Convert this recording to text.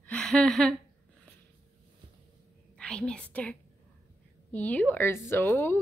Hi, mister. You are so